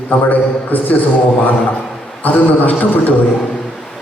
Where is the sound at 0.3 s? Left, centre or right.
Left.